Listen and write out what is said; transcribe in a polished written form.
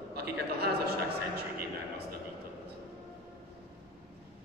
Akiket a házasság szentségével gazdagított.